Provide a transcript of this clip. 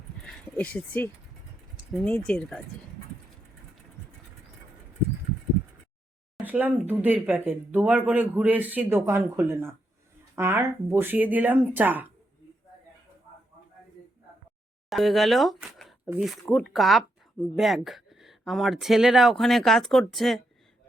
এসেছি নিজের কাজে। আসলাম দুধের প্যাকেট, দুবার করে ঘুরে এসেছি, দোকান খোলে না। আর বসিয়ে দিলাম চা। হয়ে গেল biscuit, cup, bag. আমার ছেলেরা ওখানে কাজ করছে।